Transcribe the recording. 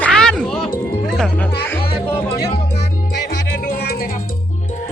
ทัน เยี่ยมชมงานไปพาเดินดูงานหน่อยครับ